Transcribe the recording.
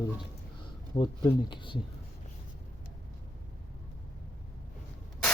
Друзі. От пильники всі.